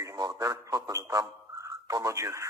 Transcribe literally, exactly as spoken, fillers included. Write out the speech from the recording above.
Morderstwo, to że tam ponoć jest.